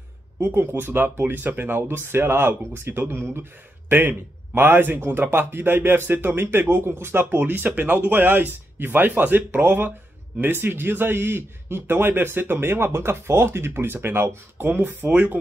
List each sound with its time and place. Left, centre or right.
0.4 s speech: right